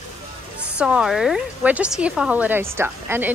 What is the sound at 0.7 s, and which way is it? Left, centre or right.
A woman's voice, centre.